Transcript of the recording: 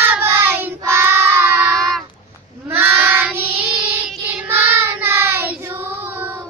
Bain pa manikin manai ju.